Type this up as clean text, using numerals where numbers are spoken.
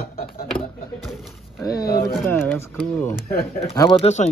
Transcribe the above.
Hey, look at that. That's cool. How about this one?